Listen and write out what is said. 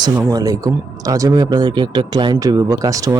আসসালামু আলাইকুম। আজ আমি আপনাদেরকে একটা ক্লায়েন্ট রিভিউ বা কাস্টমার।